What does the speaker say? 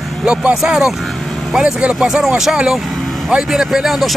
Lo pasaron. Parece que lo pasaron a Shalom. Ahí viene peleando.